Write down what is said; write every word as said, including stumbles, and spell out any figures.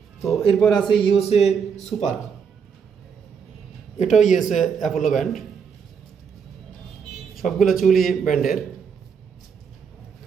তো এরপর আছে ইউএসএ সুপার, এটাও USA Apollo brand, সবগুলো চুলি ব্র্যান্ডের।